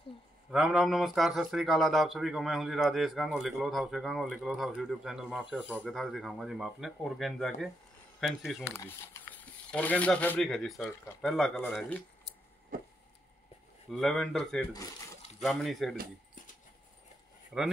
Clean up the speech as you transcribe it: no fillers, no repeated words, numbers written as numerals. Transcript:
राम राम, नमस्कार, सत श्री अकाल, आदाब सभी को। मैं हूं जी राजेश गांगोली क्लोथ हाउस से। Ganguly cloth house YouTube channel में आपसे स्वागत है। आज दिखाऊंगा जी मैं आपने ऑर्गेन्जा के फैंसी सूट जी। ऑर्गेन्जा फैब्रिक है जी शर्ट का। पहला कलर है जी लेवेंडर शेड जी, जामनी शेड जी। रनिंग।